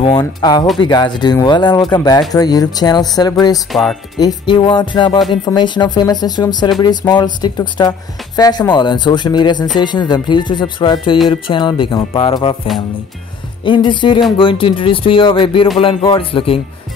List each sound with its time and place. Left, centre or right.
0.0 s speech: centre
13.7 s speech: centre